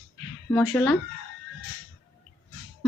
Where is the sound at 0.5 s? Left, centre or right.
Centre.